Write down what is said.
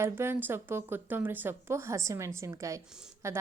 ಕರ್ಬೇವಿನ ಸೊಪ್ಪು, ಕೊತ್ತಂಬರಿ ಸೊಪ್ಪು, ಹಸಿಮೆಣಸಿನ್ಕಾಯಿ. ಅದು.